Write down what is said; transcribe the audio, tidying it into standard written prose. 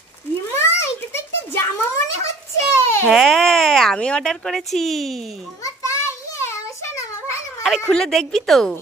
ইমা, এটা তো একটা জামা মনে হচ্ছে। হ্যাঁ, আমি অর্ডার করেছি। আরে খুলে দেখবি তো।